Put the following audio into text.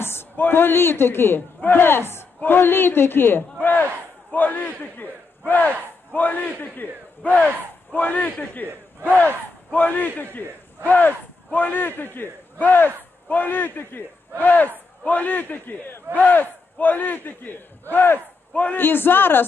Політики! Без політики! Без політики! Без політики! Без політики! Без політики! Без політики! Без політики! Без політики! Без політики! Без політики! І зараз.